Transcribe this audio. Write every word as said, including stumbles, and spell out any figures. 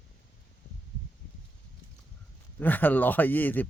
ร้อยยี่สิบ